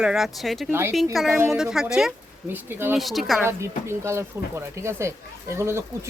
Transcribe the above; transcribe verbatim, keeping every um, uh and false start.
আচ্ছা, এটা কিন্তু পিঙ্ক কালারের মধ্যে থাকছে, মিষ্টি কালার, মিষ্টি colour, deep pink colour ফুল করা, ঠিক আছে? এগুলো তো কুচি।